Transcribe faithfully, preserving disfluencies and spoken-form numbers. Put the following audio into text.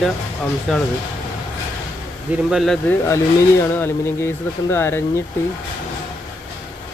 അംശമാണിത്. ഇത് ഇരുമ്പല്ല, ഇത് അലുമിനിയമാണ്. Aluminium case ഇതൊക്കെ ഉണ്ട് അരഞ്ഞിട്ട്.